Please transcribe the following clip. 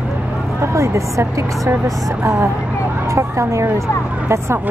Hopefully the septic service truck down there is, that's not where.